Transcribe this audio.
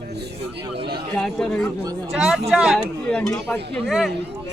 4-4. 4-4. आणि 5.